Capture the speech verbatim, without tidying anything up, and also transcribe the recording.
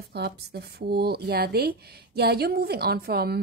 Cups, the Fool. Yeah, they, yeah, you're moving on from.